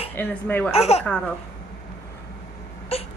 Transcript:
And it's made with avocado.